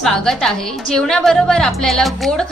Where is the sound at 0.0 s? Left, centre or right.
Centre.